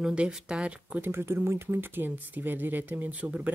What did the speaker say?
Não deve estar com a temperatura muito, muito quente. Se estiver diretamente sobre